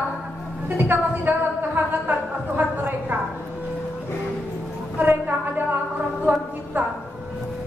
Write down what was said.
Ketika masih dalam kehangatan asuhan mereka. Mereka adalah orang tua kita.